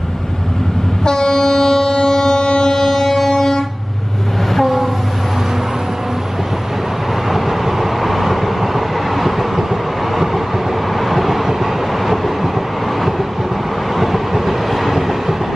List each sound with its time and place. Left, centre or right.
1.0 s train: left
2.7 s music: centre
4.6 s train: centre
7.2 s train: centre
11.1 s vehicle: centre
13.9 s train: centre